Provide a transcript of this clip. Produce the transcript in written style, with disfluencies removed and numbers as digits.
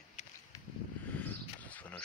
Das ist von der